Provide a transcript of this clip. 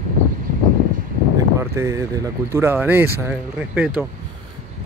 Es parte de la cultura danesa, el respeto.